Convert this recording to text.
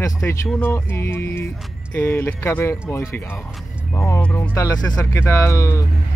Stage 1 y el escape modificado. Vamos a preguntarle a César qué tal.